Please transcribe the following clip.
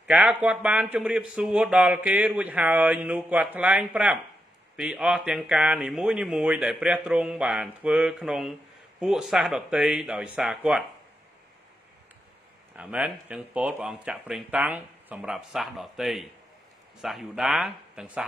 កាលគាត់បានជម្រាបសួរដល់គេរួចហើយនោះគាត់ថ្លែងប្រាប់ពីអស់ទាំងការនីមួយៗដែលព្រះទ្រង់បានធ្វើក្នុងពួកសាសន៍ដទៃដោយសារគាត់។ អាមែន។ ចឹងប៉ូលព្រះអង្គចាក់ប្រេងតាំងសម្រាប់សាសន៍ដទៃ សាសន៍យូដានិងសាសន៍។